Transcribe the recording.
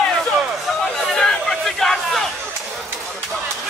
C'est un petit garçon.